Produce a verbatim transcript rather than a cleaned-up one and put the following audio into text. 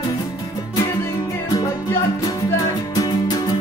A feeling in my gut comes back.